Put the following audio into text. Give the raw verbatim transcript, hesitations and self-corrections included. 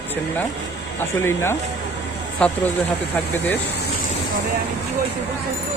না, আসলেই না, ছাত্রদের হাতে থাকবে দেশ। তবে আমি কি বলছি?